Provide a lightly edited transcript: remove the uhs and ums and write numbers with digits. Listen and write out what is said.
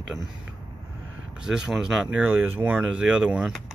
Because this one's not nearly as worn as the other one.